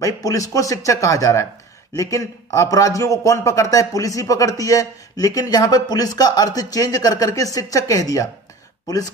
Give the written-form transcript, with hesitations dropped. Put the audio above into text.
भाई पुलिस को शिक्षक कहा जा रहा है, लेकिन अपराधियों को कौन पकड़ता है? पुलिस ही पकड़ती है। लेकिन यहां पर पुलिस का अर्थ चेंज कर करके शिक्षक कह दिया। पुलिस।